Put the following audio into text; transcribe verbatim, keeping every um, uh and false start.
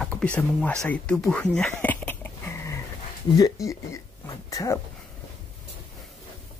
Aku bisa menguasai tubuhnya. Iya, iya, iya. Mantap.